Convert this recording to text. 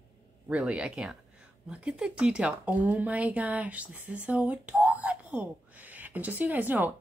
Really, I can't. Look at the detail. Oh my gosh, this is so adorable. And just so you guys know,